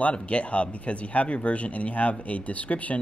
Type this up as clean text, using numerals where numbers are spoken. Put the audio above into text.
Lot of GitHub because you have your version and you have a description.